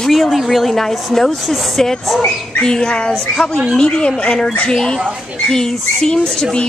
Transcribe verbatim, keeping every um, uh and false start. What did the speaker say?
Really, really nice. Knows his sit. He has probably medium energy. He seems to be